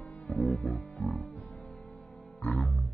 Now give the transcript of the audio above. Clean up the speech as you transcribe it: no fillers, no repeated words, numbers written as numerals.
Probate.